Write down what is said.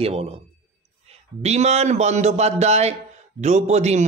বলো। বিমান বন্দ্যোপাধ্যায়, দ্রৌপদী।